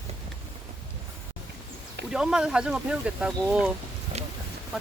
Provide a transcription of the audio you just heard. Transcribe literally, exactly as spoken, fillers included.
우리 엄마도 자전거 배우겠다고.